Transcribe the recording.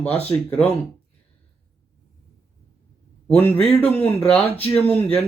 வாசிக்கிறோம், உன் வீடும் உன் ராஜ்யமும் என்